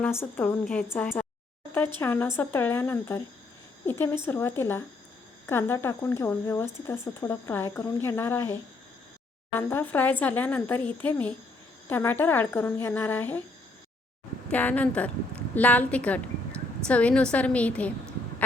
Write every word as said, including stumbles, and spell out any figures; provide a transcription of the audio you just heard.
असं तळून घ्यायचं आहे. आता छान असं तळल्यानंतर इथे मी सुरुवातीला कांदा टाकून घेऊन व्यवस्थित असं थोडं फ्राय करून घेणार आहे. कांदा फ्राय झाल्यानंतर इथे मी टमाटर ॲड करून घेणार आहे. त्यानंतर लाल तिखट चवीनुसार मी इथे.